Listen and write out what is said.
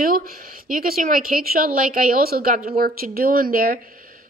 You can see my cake shot, like I also got work to do in there.